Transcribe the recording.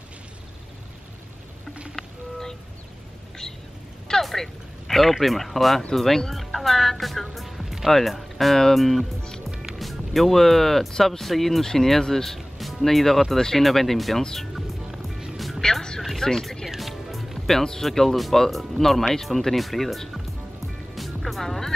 Estou, primo. Oh, prima, olá, tudo bem? Olá, está tudo. Olha, tu sabes se aí nos chineses, na ida à Rota da China, vendem pensos? Pensos? Sim. Pensos de quê? Pensos, aqueles normais, para meterem feridas. Provavelmente.